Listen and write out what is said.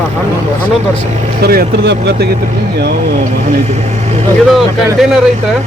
11 ವರ್ಷ. ಸರ್, ಎತ್ತರದ ಅಪಘಾತ ಆಗೈತ್ರಿ? ಯಾವ ವಾಹನ ಐತಿ? ಇದು ಕಂಟೈನರ್ ಐತೆ.